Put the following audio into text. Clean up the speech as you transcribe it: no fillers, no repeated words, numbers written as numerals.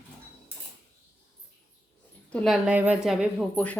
তো লাল্লা এবার যাবে ভোগ প্রসাদ।